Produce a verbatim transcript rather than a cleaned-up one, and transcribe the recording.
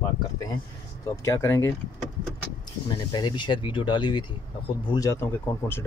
Park करते हैं। तो अब क्या करेंगे, मैंने पहले भी शायद वीडियो डाली हुई थी, मैं ख़ुद भूल जाता हूँ कि कौन कौन से।